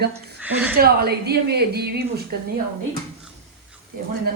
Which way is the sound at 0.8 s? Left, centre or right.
Right.